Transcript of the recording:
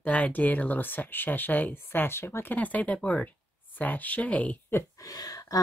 That I did, a little sachet, why can't I say that word? Sachet.